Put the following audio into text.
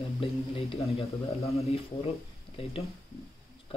Blink light കാണിക്കാത്തത്. അല്ലാന്നുണ്ടെങ്കിൽ 4 ലൈറ്റും.